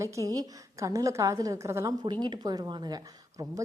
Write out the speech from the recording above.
விலைக்கு கண்ணில் காதில் இருக்கிறதெல்லாம் பிடுங்கிட்டு போயிடுவானுங்க. ரொம்ப.